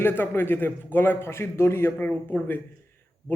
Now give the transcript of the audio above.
তো আপনাকে যেতে, গলায় ফাঁসির দড়ি আপনার পড়বে।